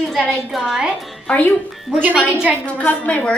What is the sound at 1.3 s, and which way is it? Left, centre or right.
Speech, left.